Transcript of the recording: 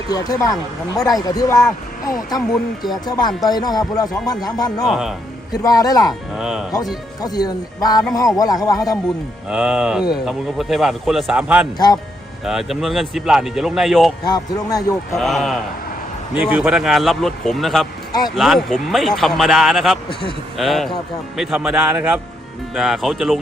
แจกชาวบ้านกันบ่ได้ก็ถือว่าเอ้าทำบุญแจกชาวบ้านไปเนาะครับผู้ละ2,000 3,000เนาะคิดว่าได้ล่ะ เขาสิว่าน้ำเฮาบ่ล่ะเขาว่าเขาทำบุญ เออทำบุญกับประเทศบ้านคนละ3,000 ครับ จำนวนเงิน10 ล้านนี่จะลงนายก ครับสิลงนายกครับ นี่คือพนักงานรับรถผมนะครับ ร้านผมไม่ธรรมดานะครับ เออ ครับครับ ไม่ธรรมดานะครับเขาจะลง